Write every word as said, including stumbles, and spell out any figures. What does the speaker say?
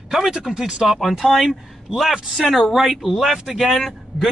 Coming to complete stop on time. Left, center, right, left again. Good.